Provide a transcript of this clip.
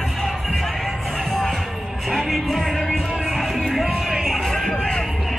Happy Pride, everybody! Happy Pride!